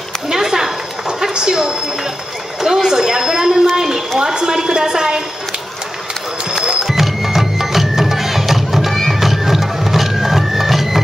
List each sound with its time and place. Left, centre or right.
0.3 s a sound: centre
1.5 s a woman's voice: right
2.6 s a sound: centre
4.2 s a woman's voice: centre
6.6 s music: right
6.9 s music: centre
9.2 s printer: centre